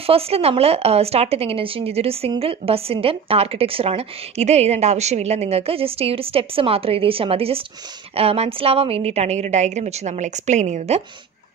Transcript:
First നമ്മൾ start ചെയ്ത് എങ്ങനെയാണെന്ന് വെച്ച് കഴിഞ്ഞാൽ ഇതൊരു സിംഗിൾ ബസ്സിന്റെ ആർക്കിടെക്ചറാണ്. ഇത് എഴുതേണ്ട ആവശ്യമില്ല നിങ്ങൾക്ക്, ജസ്റ്റ് ഈ ഒരു സ്റ്റെപ്സ് മാത്രം എഴുതി വെച്ചാൽ മതി. ജസ്റ്റ് മനസ്സിലാവാൻ വേണ്ടിയിട്ടാണ് ഈ ഒരു ഡയഗ്രാം വെച്ച് നമ്മൾ എക്സ്പ്ലെയിൻ ചെയ്യുന്നത്.